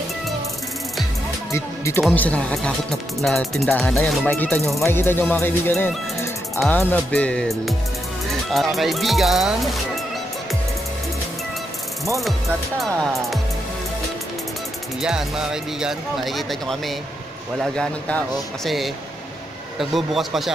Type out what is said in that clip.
Dito kami sa nakakatakot na tindahan. Ayan, makikita nyo mga kaibigan, ayan. Annabelle. Mga kaibigan, Mall of Qatar. Yan mga kaibigan, makikita nyo kami. Wala ganong tao kasi nagbubukas pa siya.